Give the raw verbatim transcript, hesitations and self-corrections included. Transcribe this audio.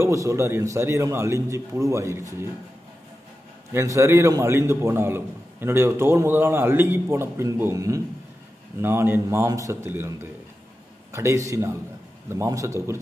யோபு சொல்றார், என் சரீரம் அழிஞ்சு புழுவாயிருச்சு, என் சரீரம் அழிந்து போனாலும் என்னுடைய தோல் முதலான அழுகி போன பின்பும் நான் என் மாம்சத்திலிருந்து கடைசி நாள் இந்த மாம்சத்தை குறித்து.